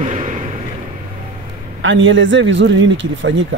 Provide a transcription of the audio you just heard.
Anielezee vizuri nini kilifanyika.